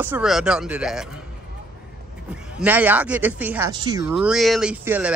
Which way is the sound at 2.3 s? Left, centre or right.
Centre.